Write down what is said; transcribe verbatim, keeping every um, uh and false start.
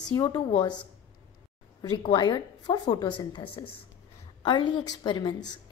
C O two was required for photosynthesis. Early experiments.